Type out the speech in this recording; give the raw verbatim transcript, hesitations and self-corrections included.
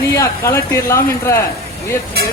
தனியா கலட்டிடலாம் என்ற முயற்சி.